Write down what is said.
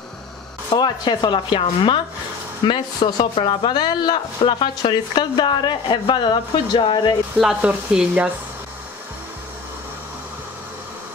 Ho acceso la fiamma, messo sopra la padella, la faccio riscaldare e vado ad appoggiare la tortillas.